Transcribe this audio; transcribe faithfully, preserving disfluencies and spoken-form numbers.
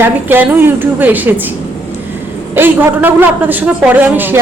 আমি কেন ইউটিউবে এসেছি, এই ঘটনাগুলো আপনাদের সঙ্গে পরে আমি শেয়ার।